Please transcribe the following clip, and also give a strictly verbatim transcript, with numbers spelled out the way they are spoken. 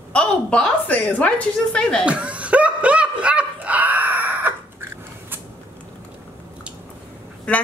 Oh, bosses. Why didn't you just say that?